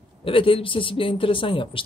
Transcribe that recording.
Evet, elbisesi bir enteresan yapmış.